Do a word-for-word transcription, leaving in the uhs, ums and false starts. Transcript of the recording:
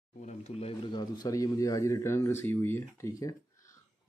रहमतुल्लाहि वबरकातुहू। सर, ये मुझे आज रिटर्न रिसीव हुई है, ठीक है।